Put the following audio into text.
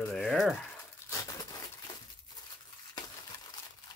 There.